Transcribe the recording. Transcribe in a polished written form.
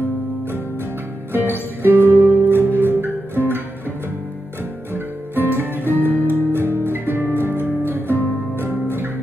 (no speech)